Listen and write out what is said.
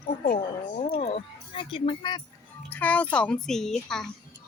โอ้โห น่ากินมากๆ ข้าวสองสีค่ะ